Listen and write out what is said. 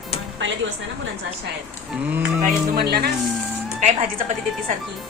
पहिला दिवस नाही ना मुलांचा आज शाळेत. सकाळी तू म्हणलं ना काय भाजी चपाती देते सारखी.